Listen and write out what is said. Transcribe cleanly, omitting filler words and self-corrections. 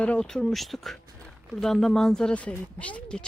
Oturmuştuk. Buradan da manzara seyretmiştik.